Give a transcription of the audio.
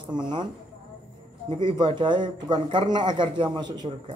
Temenan niku ibadahnya bukan karena agar dia masuk surga.